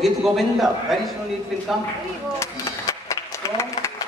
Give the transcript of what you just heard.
Gita Govinda, very soon it will come. So,